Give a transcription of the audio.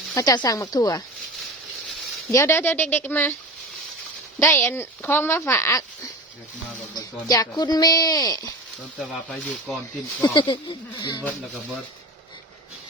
เขาเจ้าสั่งหมักถั่ว เดี๋ยวเดี๋ยวเดี๋ยวเด็กๆมา ได้อันของมาฝาก เด็กมาก็บ่สน จากคุณแม่ สนแต่ว่าไปอยู่ก่อนกินก่อน กินเบิดแล้วก็เบิด